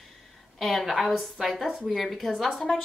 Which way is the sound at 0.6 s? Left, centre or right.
Centre.